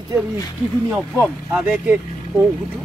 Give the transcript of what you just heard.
Ki vini an vòg avèk yon wout.